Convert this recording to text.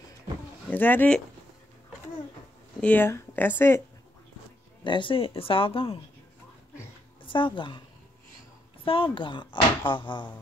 Is that it? Yeah, that's it. That's it. It's all gone. It's all gone. It's all gone. Oh, ha, ha.